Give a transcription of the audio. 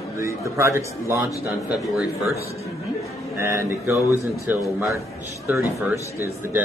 The project's launched on February 1st, and it goes until March 31st is the